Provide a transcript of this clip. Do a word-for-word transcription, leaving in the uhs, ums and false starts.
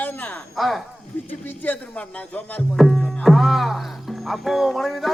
ஆ. பிச்சு பிச்சு ஏத்துற மாட்டேன், நான் சும்மா இருக்கும் சொன்னேன். ஆ, அப்போ உன் மனைவி தான்.